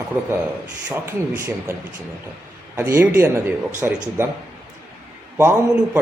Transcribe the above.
అక్కడ ఒక షాకింగ్ విషయం కనిపించిందట. అది ఏమిటి అన్నది ఒకసారి చూద్దాం. పాములు.